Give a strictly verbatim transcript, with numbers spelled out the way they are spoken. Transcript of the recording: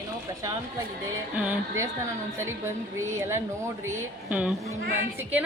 ಏನೋ ಪ್ರಶಾಂತವಾಗಿದೆ. ದೇವಸ್ಥಾನ ಒಂದ್ಸಲಿ ಬನ್ರಿ, ಎಲ್ಲ ನೋಡ್ರಿ. ನಿಮ್ಮ ಅನ್ಸಿಕೆನ.